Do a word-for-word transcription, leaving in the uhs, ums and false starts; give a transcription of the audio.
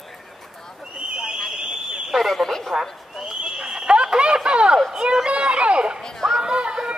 But in the meantime, the people united will never.